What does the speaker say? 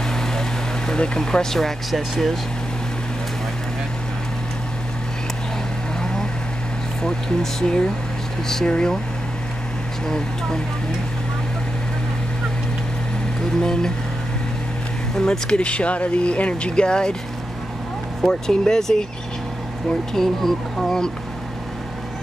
Where the compressor access is. 14 SEER, serial. So 20. Goodman. And let's get a shot of the energy guide. 14 busy. 14 heat pump.